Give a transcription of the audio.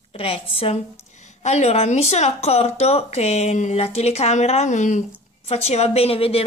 Rez. Allora, mi sono accorto che la telecamera non faceva bene vedere.